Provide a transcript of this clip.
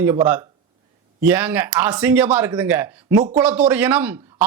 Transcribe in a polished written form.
போறாரு. ஏங்க அசிங்கமா இருக்குதுங்க. முக்குலத்தோர் இனம்.